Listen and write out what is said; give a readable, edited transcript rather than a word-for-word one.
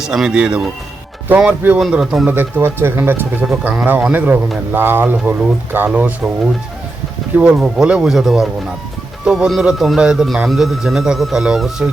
আমি দিয়ে দেবো। তো আমার প্রিয় বন্ধুরা, তোমরা দেখতে পাচ্ছ এখানটা ছোটো ছোটো কাঁকড়া অনেক রকমের, লাল, হলুদ, কালো, সবুজ, কি বলবো বলে বোঝাতে পারবো না। তো বন্ধুরা, তোমরা এদের নাম যদি জেনে থাকো তাহলে অবশ্যই।